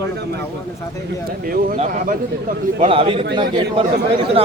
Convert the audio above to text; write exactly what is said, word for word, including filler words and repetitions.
પણ આવી રીતના ગેટ પર તો કઈ રીતના?